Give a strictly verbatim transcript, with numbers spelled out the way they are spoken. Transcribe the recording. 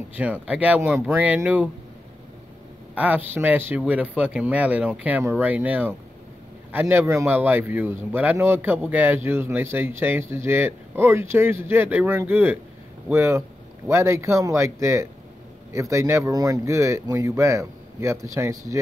Junk. I got one brand new. I'll smash it with a fucking mallet on camera right now. I never in my life use them, but I know a couple guys use them. They say you change the jet. Oh, you change the jet, they run good. Well, why they come like that if they never run good when you buy them? You have to change the jet.